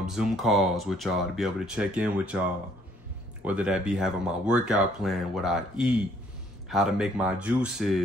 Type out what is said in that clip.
Zoom calls with y'all to be able to check in with y'all, whether that be having my workout plan, what I eat, how to make my juices.